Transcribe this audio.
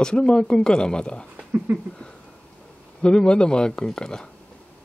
それマー君かな、まだ。それまだマー君かな。